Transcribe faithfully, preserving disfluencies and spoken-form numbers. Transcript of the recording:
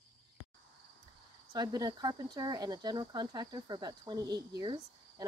So I've been a carpenter and a general contractor for about twenty-eight years, and